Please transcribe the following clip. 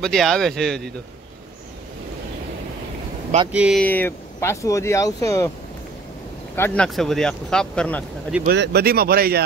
બધી આવે છે હજી તો, બાકી પાછું હજી આવશે, કાઢ નાખશે બધી, આખું સાફ કરી નાખશે. હજી બધીમાં ભરાઈ જાય.